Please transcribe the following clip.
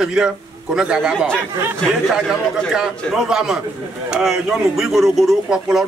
Vi ɖe ko ne gava bɔ. Ye tsa nyamɔ keke ne wova me. Nyɔnu gbi goɖogoɖo kpɔkplɔ.